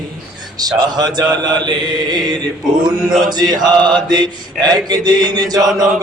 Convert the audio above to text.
শাহজালালের পূর্ণ জিহাদে একদিন।